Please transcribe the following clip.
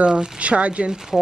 The charging port.